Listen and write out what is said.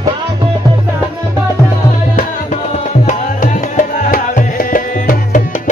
(no speech)